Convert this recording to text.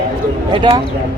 এটা?